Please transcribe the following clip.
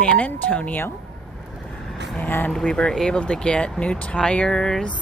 San Antonio, and we were able to get new tires.